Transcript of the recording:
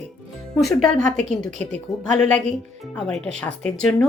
মুসুর ডাল ভাতে কিন্তু খেতে খুব ভালো লাগে, আবার এটা স্বাস্থ্যের জন্য।